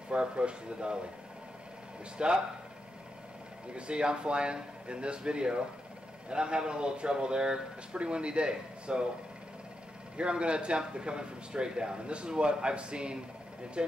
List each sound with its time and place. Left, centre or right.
0.1 s speech: right
2.2 s speech: right
3.7 s speech: right
10.1 s speech: right